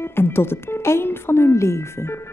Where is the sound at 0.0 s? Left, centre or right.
Left.